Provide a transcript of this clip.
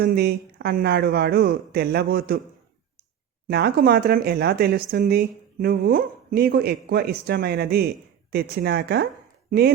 అన్నాడు వాడు తెల్లబోతూ. నాకు మాత్రం ఎలా తెలుస్తుంది? నువ్వు నీకు ఎక్కువ ఇష్టమైనది తెచ్చినాక నేను.